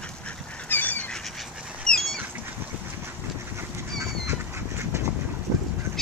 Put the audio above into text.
(no speech)